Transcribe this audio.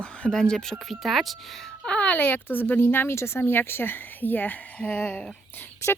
Będzie przekwitać, ale jak to z bylinami, czasami jak się je